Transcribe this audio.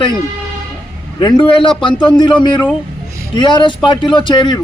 అయింది. 2019లో మీరు టీఆర్ఎస్ పార్టీలో చేరిరు.